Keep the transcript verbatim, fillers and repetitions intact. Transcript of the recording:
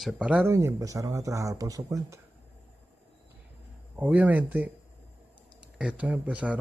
Separaron y empezaron a trabajar por su cuenta. Obviamente, estos empezaron.